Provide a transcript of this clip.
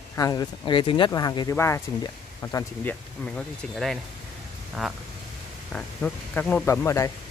Hàng ghế thứ nhất và hàng ghế thứ ba chỉnh điện, hoàn toàn chỉnh điện. Mình có thể chỉnh ở đây này. Đó. Các nút bấm ở đây.